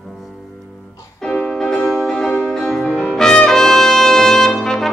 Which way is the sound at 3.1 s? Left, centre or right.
Centre.